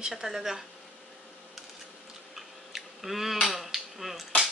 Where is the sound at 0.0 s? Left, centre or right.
Centre.